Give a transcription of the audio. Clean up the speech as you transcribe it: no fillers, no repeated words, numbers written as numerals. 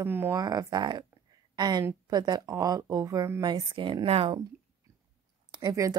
More of that and put that all over my skin. Now, if you're